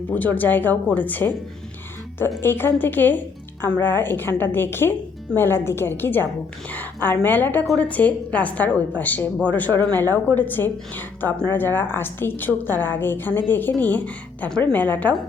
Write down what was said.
পুজোর জায়গাও করেছে। তো এইখান থেকে আমরা এখানটা দেখে মেলার দিকে আর কি যাব। আর মেলাটা করেছে রাস্তার ওই পাশে, বড় সড়ো মেলাও করেছে। তো আপনারা যারা আসতে ইচ্ছুক তারা আগে এখানে দেখে নিয়ে তারপরে মেলাটাও।